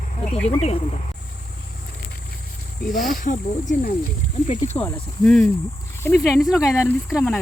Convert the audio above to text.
అయితే ఇయ్యకుంటాయి అనుకుంటా. వివాహ భోజనాలు అని పెట్టించుకోవాలి అసలు. మీ ఫ్రెండ్స్ని ఒక ఐదారు తీసుకురమ్మన్నా.